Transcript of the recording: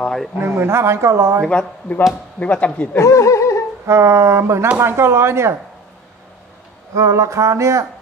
15,900 นึกว่าจำผิด 15,900เนี่ยราคาเนี้ย